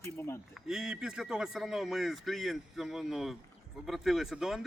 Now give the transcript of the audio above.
Моменти. І після того все одно ми з клієнтом, ну, обратилися до Андрія.